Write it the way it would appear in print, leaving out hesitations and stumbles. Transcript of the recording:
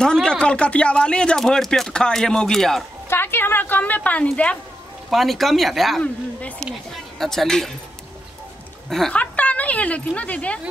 धन के कलकतिया वाली जब भरि पेट खाए है मौगी यार। काकी हमरा कम में पानी देब। पानी कम या देब? बेसी नहीं देब। अच्छा लियो। खट्टा नहीं है लेकिन ना दीदी।